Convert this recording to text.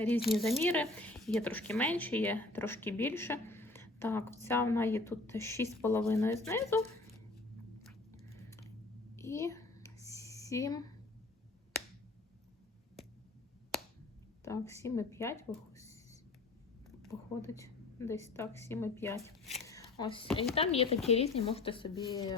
Різні заміри, є трошки менші, є трошки більше. Так, ця вона є тут 6,5 знизу. І 7. Так, 7,5 виходить десь так, 7,5. Ось, і там є такі різні, можете собі.